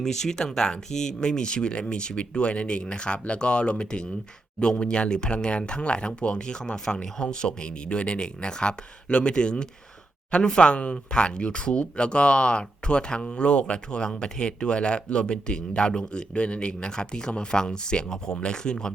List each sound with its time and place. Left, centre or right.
0.0 s speech: centre